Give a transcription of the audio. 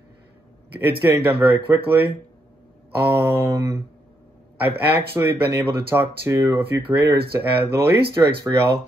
It's getting done very quickly. I've actually been able to talk to a few creators to add little Easter eggs for y'all.